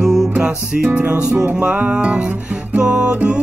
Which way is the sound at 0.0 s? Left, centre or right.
Centre.